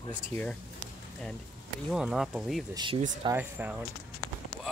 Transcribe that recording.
Just here. And you will not believe the shoes that I found.